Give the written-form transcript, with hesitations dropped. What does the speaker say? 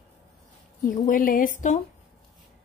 Y huele esto.